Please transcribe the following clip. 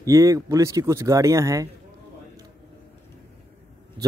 ये पुलिस की कुछ गाड़ियां हैं।